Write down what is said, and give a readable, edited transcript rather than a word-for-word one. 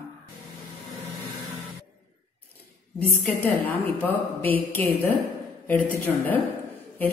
Biscuit എല്ലാം ഇപ്പോൾ bake ചെയ്ത് എടുത്തിട്ടുണ്ട്.